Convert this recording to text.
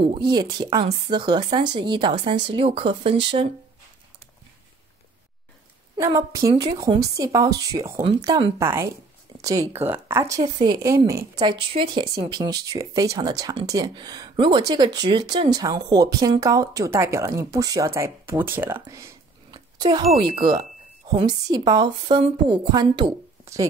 5液体盎司和31到36克分升。那么平均红细胞血红蛋白这个 HCM 在缺铁性贫血非常的常见。如果这个值正常或偏高，就代表了你不需要再补铁了。最后一个红细胞分布宽度，这。